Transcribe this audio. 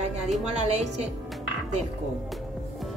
Añadimos la leche del coco.